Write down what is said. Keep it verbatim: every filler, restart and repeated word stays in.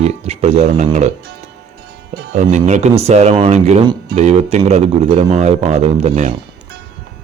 ദുഷ്പ്രചാരണങ്ങൾ അത് നിങ്ങൾക്ക് നിസ്സാരമാണെങ്കിലും ദൈവത്തിങ്കൽ അത് ഗുരുതരമായ പാതകം തന്നെയാണ്.